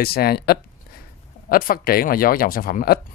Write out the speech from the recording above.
Xe ít ít phát triển là do dòng sản phẩm nó ít.